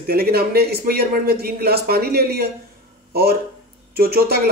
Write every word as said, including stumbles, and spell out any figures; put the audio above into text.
लेकिन हमने इस मेजरमेंट में तीन गिलास पानी ले लिया और जो चौथा।